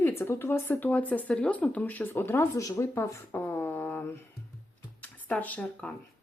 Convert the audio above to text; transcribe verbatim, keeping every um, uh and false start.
Дивіться, тут у вас ситуація серйозна, тому що одразу ж випав е, старший аркан.